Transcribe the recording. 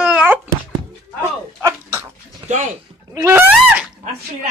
Oh. Don't. I spit it out.